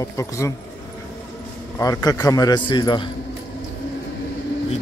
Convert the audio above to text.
Note 9'un arka kamerasıyla.